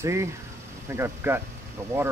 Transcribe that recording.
See, I think I've got the water.